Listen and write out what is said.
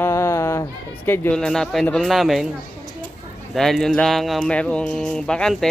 Schedule na napa-enroll namin dahil yun lang ang merong bakante.